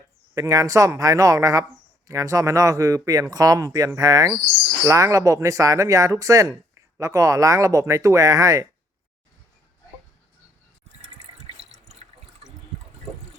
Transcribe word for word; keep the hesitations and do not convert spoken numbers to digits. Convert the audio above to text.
เป็นงานซ่อมภายนอกนะครับ งานซ่อมภายนอกคือเปลี่ยนคอม เปลี่ยนแผง ล้างระบบในสายน้ำยาทุกเส้น แล้วก็ล้างระบบในตู้แอร์ให้